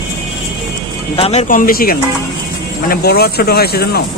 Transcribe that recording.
দামের কম বেশি কেন? মানে বড় আর ছোট হয় সেজন্য?